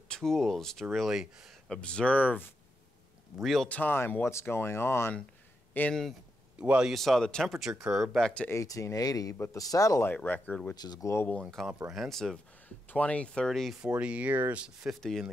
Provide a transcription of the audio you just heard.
Tools to really observe real time what's going on in, well, you saw the temperature curve back to 1880, but the satellite record, which is global and comprehensive, 20, 30, 40 years, 50 in the